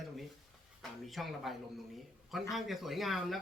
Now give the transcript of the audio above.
ตรงนี้ มีช่องระบายลมตรงนี้ ค่อนข้างจะสวยงามแล้ว